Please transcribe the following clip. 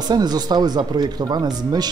Baseny zostały zaprojektowane z myślą